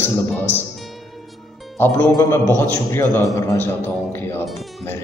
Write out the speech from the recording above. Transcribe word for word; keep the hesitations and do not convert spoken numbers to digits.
अब्बास। आप लोगों का मैं बहुत शुक्रिया अदा करना चाहता हूँ कि आप मेरे।